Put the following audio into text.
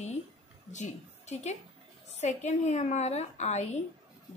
ठीक है। सेकेंड है हमारा IGG।